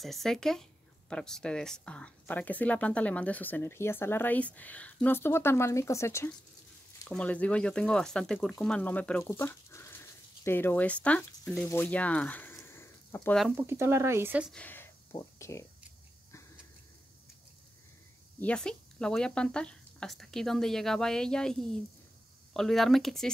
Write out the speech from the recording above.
Se seque para que ustedes, para que así la planta le mande sus energías a la raíz. No estuvo tan mal mi cosecha. Como les digo, yo tengo bastante cúrcuma, no me preocupa. Pero esta le voy a podar un poquito las raíces porque... Y así la voy a plantar hasta aquí donde llegaba ella y olvidarme que existe.